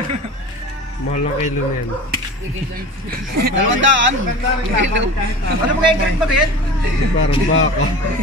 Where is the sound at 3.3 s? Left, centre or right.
Right.